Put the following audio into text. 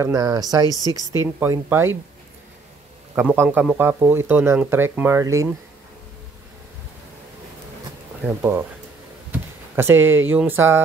Na size 16.5. Kamukhang kamukha po ito ng Trek Marlin. Ayan po. Kasi yung sa